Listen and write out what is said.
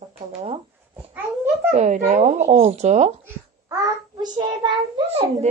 Bakalım. Böyle oldu. Aa, bu şeye benzemedi. Şimdi.